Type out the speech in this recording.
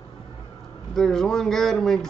There's one guy to make